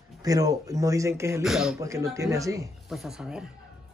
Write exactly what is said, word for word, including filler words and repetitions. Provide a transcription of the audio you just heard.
Pero no dicen que es el hígado, pues que lo tiene así. Pues a saber.